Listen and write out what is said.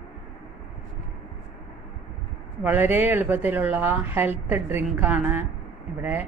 വളരെ എളുപ്പത്തിലുള്ള ഹെൽത്ത് ഡ്രിങ്കാണ് ഇവിടെ.